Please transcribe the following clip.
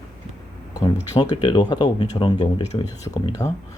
그건 뭐 중학교 때도 하다 보면 저런 경우들이 좀 있었을 겁니다.